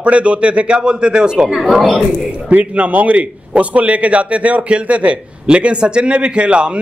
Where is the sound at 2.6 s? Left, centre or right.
Right.